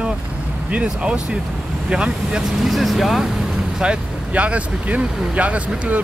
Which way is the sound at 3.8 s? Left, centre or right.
Right.